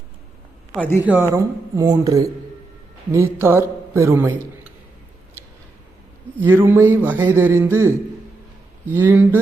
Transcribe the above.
அதிகாரம் 3. நீத்தார் பெருமை. இருமை வகைதெரிந்து ஈண்டு.